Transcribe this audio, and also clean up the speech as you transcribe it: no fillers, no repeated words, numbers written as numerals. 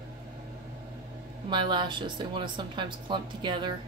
My lashes, they want to sometimes clump together.